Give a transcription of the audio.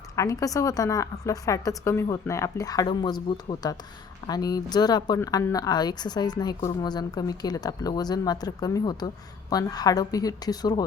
आणि कसं होतं ना, आपलं फॅटच कमी होत नाही, आपले हाडं मजबूत होतात. आणि जर आपण अन्न एक्सरसाइज नाही करून वजन कमी केलं तर आपलं वजन मात्र कमी होतं, पण हाडंही ठिसूळ होतात.